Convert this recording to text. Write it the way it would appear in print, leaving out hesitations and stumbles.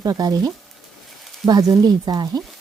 प्रकारे हे भाजून घ्यायचं आहे.